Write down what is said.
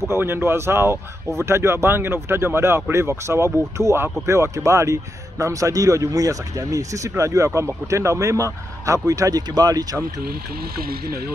Kwenye ndoa zao, uvutaji wa bangi na uvutaji wa madawa ya kulevya, kwa sababu tu hakupewa kibali na msajili wa jumuiya za kijamii. Sisi tunajua ya kwamba kutenda mema hakuhitaji kibali cha mtu mwingine yoyote.